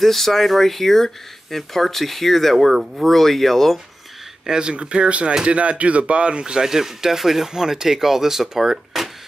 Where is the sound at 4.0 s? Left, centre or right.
Centre.